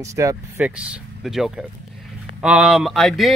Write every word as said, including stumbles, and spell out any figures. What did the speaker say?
Step, fix the gel coat. Um, I did.